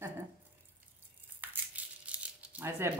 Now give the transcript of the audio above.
Mas é